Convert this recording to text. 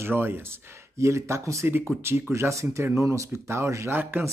Joias. E ele tá com ciricutico, já se internou no hospital, já